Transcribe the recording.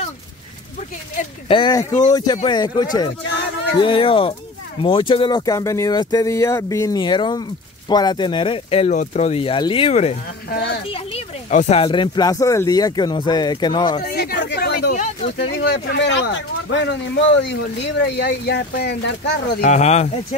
Porque, Escuche, pues, escuche. Dije yo, muchos de los que han venido este día vinieron para tener el otro día libre. Dos días libres. O sea, el reemplazo del día que no sé, que no. Sí, porque cuando usted dijo de primero, va, bueno, ni modo, dijo libre y ya se pueden dar carro, dijo. Ajá. El